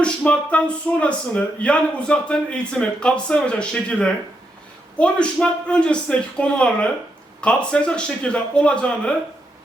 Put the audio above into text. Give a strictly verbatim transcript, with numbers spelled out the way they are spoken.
üç Mart'tan sonrasını, yani uzaktan eğitimi kapsamayacak şekilde on üç Mart öncesindeki konuları kapsayacak şekilde olacağını.